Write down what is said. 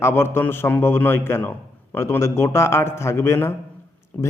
আবর্তন সম্ভব নয় কেন? মানে তোমাদের গোটা 8 থাকবে না।